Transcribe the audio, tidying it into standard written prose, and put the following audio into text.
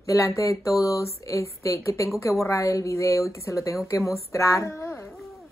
Delante de todos, que tengo que borrar el video y que se lo tengo que mostrar.